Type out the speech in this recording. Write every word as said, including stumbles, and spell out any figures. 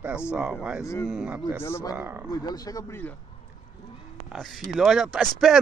Pessoal, mais uma, pessoal. O olho dela chega a brilhar. A filhó já tá esperando.